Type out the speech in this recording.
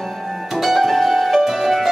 (no speech)